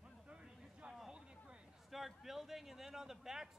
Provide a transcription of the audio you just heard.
130, good job, holding it great. Start building and then on the back.